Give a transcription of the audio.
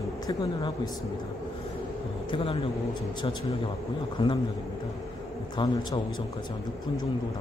퇴근을 하고 있습니다. 퇴근하려고 지금 지하철역에 왔고요. 강남역입니다. 다음 열차 오기 전까지 한 6분 정도.